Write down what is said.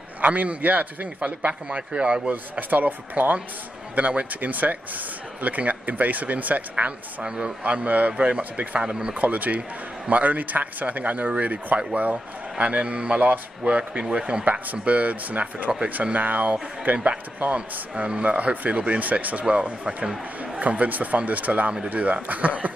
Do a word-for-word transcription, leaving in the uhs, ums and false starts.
I mean, yeah, to think if I look back on my career, I was I started off with plants, then I went to insects, looking at invasive insects, ants. I'm, a, I'm a very much a big fan of myrmecology. My only taxa I think I know really quite well. And then my last work, been working on bats and birds and Afrotropics, and now going back to plants and uh, hopefully a little bit insects as well, if I can convince the funders to allow me to do that.